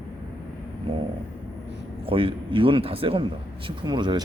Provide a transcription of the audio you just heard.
뭐 거의 이거는 다 새 겁니다. 신품으로 저희가.